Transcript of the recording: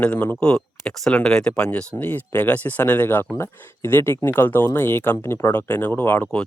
అనేది మనకు ఎక్సలెంట్గా అయితే పనిచేస్తుంది. ఈ పెగాసస్ అనేదే కాకుండా ఇదే టెక్నికల్తో ఉన్న ఏ కంపెనీ ప్రోడక్ట్ అయినా కూడా వాడుకోవచ్చు.